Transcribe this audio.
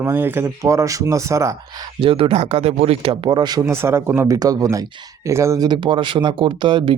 মানে এখানে পড়াশোনা ছাড়া, যেহেতু ঢাকাতে পরীক্ষা, পড়াশোনা ছাড়া কোনো বিকল্প নাই। এখানে যদি পড়াশোনা করতে হয়।